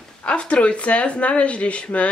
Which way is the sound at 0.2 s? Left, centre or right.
Left.